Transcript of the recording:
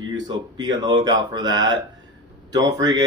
So be on the lookout for that. Don't forget.